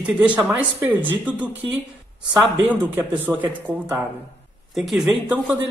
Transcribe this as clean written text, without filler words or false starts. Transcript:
Te deixa mais perdido do que sabendo o que a pessoa quer te contar, né? Tem que ver então quando ele